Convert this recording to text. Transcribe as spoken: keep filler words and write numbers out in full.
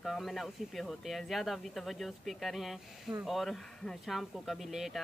काम है ना, उसी पे होते हैं, ज़्यादा भी तवज्जो उस पर करें हैं और शाम को कभी लेट।